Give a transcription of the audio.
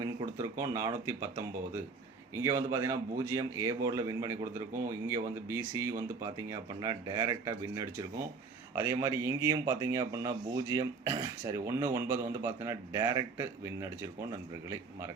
Win கொடுத்துருக்கோம் 419. இங்கே வந்து பார்த்தீங்கன்னா 0 ஏ போர்டில் வின் பண்ணி கொடுத்துருக்கோம். இங்கே வந்து பிசி வந்து பார்த்தீங்க அப்படின்னா டேரெக்டாக வின் அடிச்சிருக்கோம். அதே மாதிரி இங்கேயும் பார்த்தீங்க அப்படின்னா 0 சரி 1 9 வந்து பார்த்தீங்கன்னா டேரெக்ட் வின் அடிச்சிருக்கோம் நண்பர்களே. மறக்க.